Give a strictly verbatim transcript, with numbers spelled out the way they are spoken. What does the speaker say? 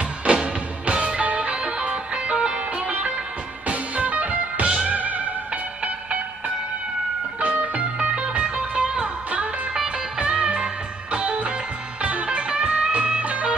(no speech)